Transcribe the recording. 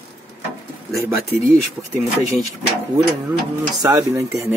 Das baterias, porque tem muita gente que procura, né? Não sabe na internet.